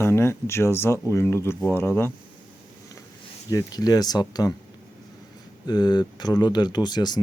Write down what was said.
Tane cihaza uyumludur bu arada. Yetkili hesaptan Proloader dosyasını.